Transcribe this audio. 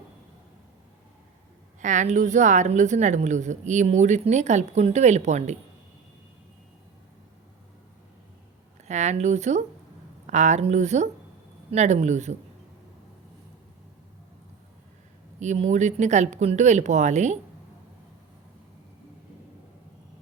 Hand loose, arm loose, నడుము loose, ఈ మూడింటిని కలుపుకుంటూ వెళ్ళిపోండి. Hand loose, arm loose, నడుము లూజు, ఈ మూడింటిని కలుపుకుంటూ వెళ్ళిపోవాలి.